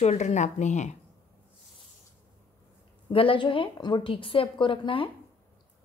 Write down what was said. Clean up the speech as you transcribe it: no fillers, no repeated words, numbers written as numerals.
Shoulder नापने हैं। गला जो है वो ठीक से आपको रखना है।